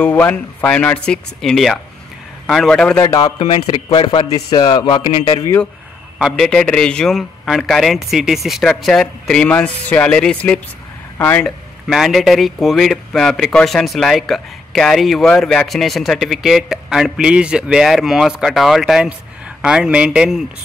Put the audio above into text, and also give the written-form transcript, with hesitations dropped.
21506, India. And whatever the documents required for this walk-in interview: updated resume and current CTC structure, 3 months salary slips, and mandatory COVID precautions like carry your vaccination certificate and please wear mask at all times and maintain